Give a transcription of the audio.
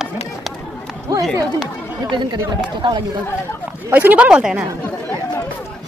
वो ऐसे उस दिन रिप्रेजेंट कर देता है, छोटा वाला न्यूबम। और इसको न्यूबम बोलते हैं ना?